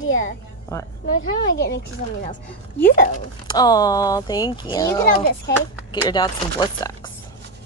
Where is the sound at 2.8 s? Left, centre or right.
Left.